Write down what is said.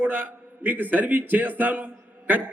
కూడా మీకు సర్వీస్ చేస్తాను.